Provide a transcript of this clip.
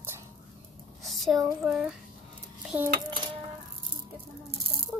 Silver, pink. Cute naman ito.